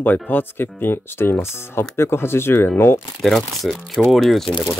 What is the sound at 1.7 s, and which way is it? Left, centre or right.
Speech, left.